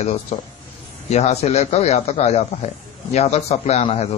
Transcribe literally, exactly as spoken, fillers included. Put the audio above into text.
दोस्तों, यहाँ से लेकर यहाँ तक आ जाता है, यहाँ तक सप्लाई आना है दोस्तों।